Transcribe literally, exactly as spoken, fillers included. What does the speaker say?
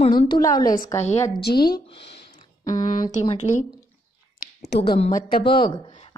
म्हणून तू लावलंयस का हे आजी? ती म्हटली, तू गंमत तर बघ.